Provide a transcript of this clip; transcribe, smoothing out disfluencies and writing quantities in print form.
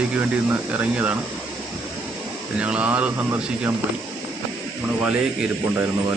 വേണ്ടി ഇന്ന് ഇറങ്ങിയതാണ്. ഞങ്ങൾ ആറ് സന്ദർശിക്കാൻ പോയി. നമ്മുടെ വലയൊക്കെ ഇരിപ്പുണ്ടായിരുന്നു.